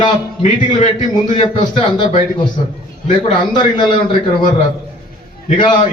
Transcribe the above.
మీటింగ్లు పెట్టి ముందు చెప్పేస్తే అందరు బయటికి వస్తారు, లేకుంటే అందరు ఇళ్ళలో ఉంటారు, ఇక్కడ ఎవరు రారు. ఇక.